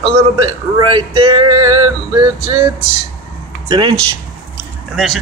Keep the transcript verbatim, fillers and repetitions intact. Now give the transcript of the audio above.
A little bit right there, legit. It's an inch. And there's your